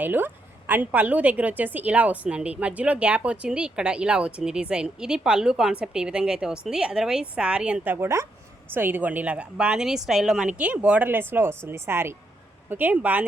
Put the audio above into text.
And పళ్ళు దగ్గర వచ్చేసి ఇలా వస్తుందండి. మధ్యలో గ్యాప్ వచ్చింది, ఇక్కడ ఇలా వచ్చింది డిజైన్. ఇది పళ్ళు కాన్సెప్ట్ ఈ విధంగా అయితే వస్తుంది. అదర్వైజ్ శారీ అంతా కూడా సో ఇదిగోండి ఇలాగా బాందిని స్టైల్లో మనకి బోర్డర్లెస్లో వస్తుంది శారీ. ఓకే, బాందిని.